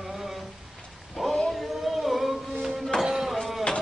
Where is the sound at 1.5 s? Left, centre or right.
Centre.